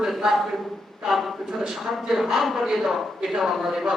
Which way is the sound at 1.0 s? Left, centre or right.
Centre.